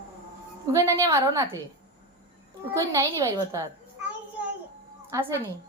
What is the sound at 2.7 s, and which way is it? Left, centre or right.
Speech, centre.